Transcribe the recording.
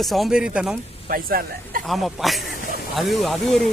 சோம்பேறித்தனம், பைசா இல்லை. ஆமாப்பா, அது ஒரு.